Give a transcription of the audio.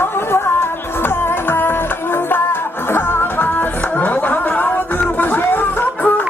Var, değerinde havası. Vallahi bravo diyorum paşam.